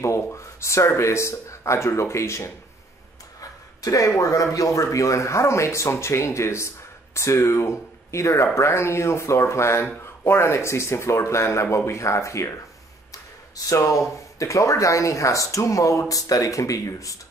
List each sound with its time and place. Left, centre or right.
0.0 s speech: left
3.3 s a sound: left
4.2 s speech: left
13.7 s speech: left